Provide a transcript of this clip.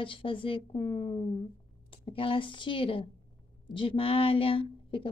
Pode fazer com aquelas tiras de malha, fica.